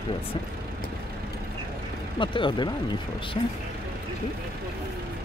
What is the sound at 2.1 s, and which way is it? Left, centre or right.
Speech, left.